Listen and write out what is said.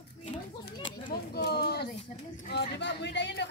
Munggos. Oh, di ba? Buhay na yun.